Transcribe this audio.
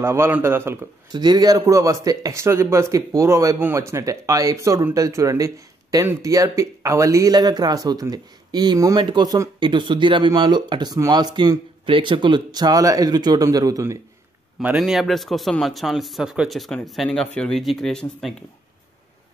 అవ్వాలంటుంది అసలు. సుధీర్ గారు కూడా వస్తే ఎక్స్ట్రా జబర్దస్త్కి పూర్వ వైభవం వచ్చినట్టే. ఆ ఎపిసోడ్ ఉంటుంది చూడండి, 10 TRP అవలీలగా క్రాస్ అవుతుంది. ఈ మూమెంట్ కోసం ఇటు సుధీర్ అభిమానులు అటు స్మాల్ స్క్రీన్ ప్రేక్షకులు చాలా ఎదురు చూడటం జరుగుతుంది. మరిన్ని అప్డేట్స్ కోసం మా ఛానల్ సబ్స్క్రైబ్ చేసుకోండి. Signing off your VG Creations. Thank you.